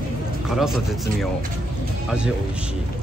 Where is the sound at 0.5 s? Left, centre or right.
Centre.